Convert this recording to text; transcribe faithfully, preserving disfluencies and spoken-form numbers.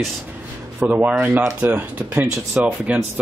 For the wiring not to, to pinch itself against